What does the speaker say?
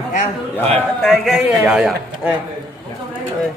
Dạ. Tay cái Dạ.